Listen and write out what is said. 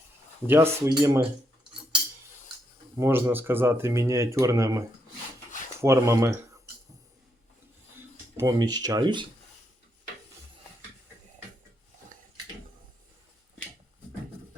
Я своїми, можна сказати, мініатюрними формами поміщаюсь.